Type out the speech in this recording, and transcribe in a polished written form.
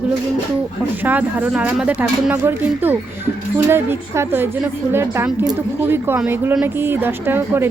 এগুলো কিন্তু অসাধারণ। আর আমাদের ঠাকুরনগর কিন্তু ফুলের বিখ্যাত, এর জন্য ফুলের দাম কিন্তু খুবই কম। এগুলো নাকি 10 টাকা করে।